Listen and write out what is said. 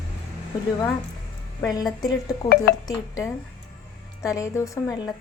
ഉലുവ വെള്ളത്തിലിട്ട് കുതിർത്തിയിട്ട് തലേദിവസം.